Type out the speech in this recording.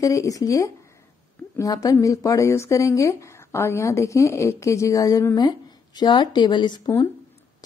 करे, इसलिए यहाँ पर milk powder use करेंगे। और यहाँ देखें 1 केजी गाजर में मैं 4 टेबल स्पून।